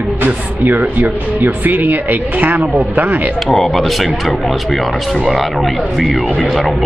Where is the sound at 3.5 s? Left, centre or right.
Centre.